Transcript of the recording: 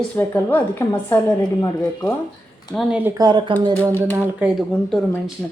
ಬೇಯಿಸ್ಬೇಕಲ್ವ, ಅದಕ್ಕೆ ಮಸಾಲೆ ರೆಡಿ ಮಾಡಬೇಕು. ನಾನಿಲ್ಲಿ ಖಾರ ಕಮ್ಮಿ ಇರುವ ಒಂದು 4-5 ಗುಂಟೂರು ಮೆಣಸಿನ.